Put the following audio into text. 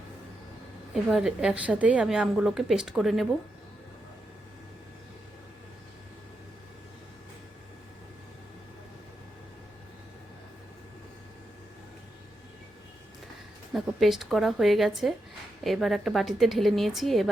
এবার একসাথেই আমি আমগুলোকে পেস্ট করে নেব। দেখো পেস্ট করা হয়ে গেছে। এবার একটা বাটিতে ঢেলে নিয়েছি। এবার।